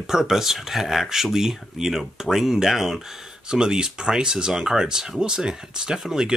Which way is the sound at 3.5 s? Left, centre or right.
Right.